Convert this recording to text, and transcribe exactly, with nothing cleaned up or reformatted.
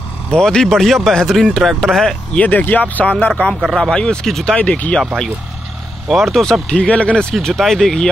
बहुत ही बढ़िया बेहतरीन ट्रैक्टर है। ये देखिए आप, शानदार काम कर रहा है भाइयों। इसकी जुताई देखिए आप भाइयों, और तो सब ठीक है लेकिन इसकी जुताई देखिए।